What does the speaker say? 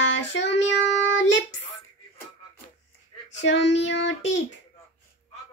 Show me your lips. Show me your teeth.